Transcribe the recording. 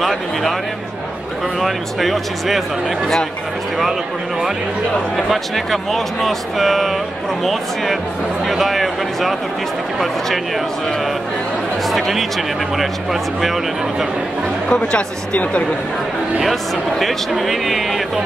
Mladim vinarjem, tako imenovanim vzhajajočim zvezdam, ne, kot so jih na festivalu poimenovali, je pač neka možnost promocije, ki jo daje organizator tisti, ki pač začenjajo z stekleničenjem, dajmo reči, pač z pojavljanjem na trgu. Koliko časa si ti na trgu? Jaz z buteljčnimi vini je to